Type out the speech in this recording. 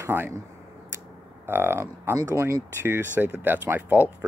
Time. I'm going to say that that's my fault for